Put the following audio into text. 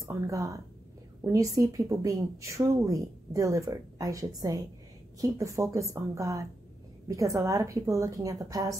On God. When you see people being truly delivered, I should say, keep the focus on God, because a lot of people are looking at the pastor.